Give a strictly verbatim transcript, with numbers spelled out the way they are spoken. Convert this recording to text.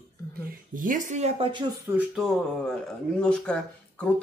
Угу. Если я почувствую, что немножко круто.